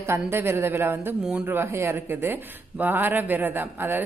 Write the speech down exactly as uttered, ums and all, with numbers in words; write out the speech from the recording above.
கந்த விரத விழா வந்து மூன்று வகையா இருக்குது. வார விரதம், அதாவது